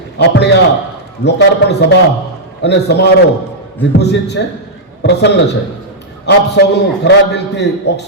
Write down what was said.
આપણી આ લોકાર્પણ સભા અને સમારોહ વિભૂષિત છે, પ્રસન્ન છે. આપ સૌનું ખરા દિલથી.